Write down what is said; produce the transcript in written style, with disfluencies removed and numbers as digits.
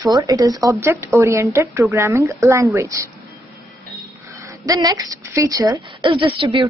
It is object-oriented programming language. The next feature is distributed.